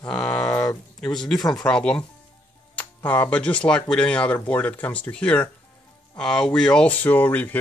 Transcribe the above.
It was a different problem, but just like with any other board that comes to here, we also